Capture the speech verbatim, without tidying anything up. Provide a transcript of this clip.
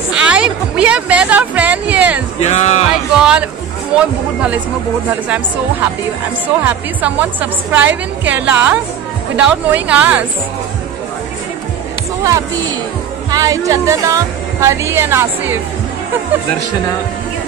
I we have met our friend here. Yeah. My God, মই বহুত ভাল লাগিছে, মই বহুত ভাল লাগিছে। I'm so happy. I'm so happy someone subscribe in Kerala without knowing us. So happy. Hi, Chandana, Hari and Asif. Darshana.